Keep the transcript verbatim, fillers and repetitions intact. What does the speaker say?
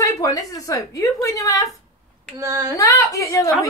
Soap on. This is a soap. You put in your mouth. No. No, you're gonna put.